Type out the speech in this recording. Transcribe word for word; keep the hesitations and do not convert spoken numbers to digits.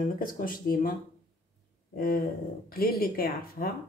ما كتكونش ديما، قليل اللي كيعرفها.